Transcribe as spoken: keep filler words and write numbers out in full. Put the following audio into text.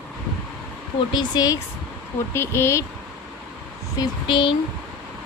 Forty six, forty eight, fifteen.